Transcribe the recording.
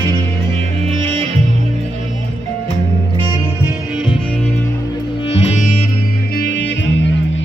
(no speech)